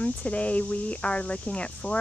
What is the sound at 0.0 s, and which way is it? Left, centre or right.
Speech, left.